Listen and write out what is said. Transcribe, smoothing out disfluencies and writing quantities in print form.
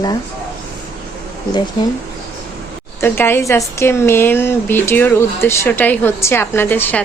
দেখেন। তো গাইজ, আজকে মেন ভিডিওর উদ্দেশ্যটাই হচ্ছে আপনাদের সাথে।